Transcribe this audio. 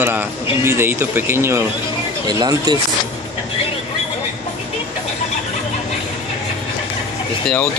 Para un videito pequeño, el antes. Este auto.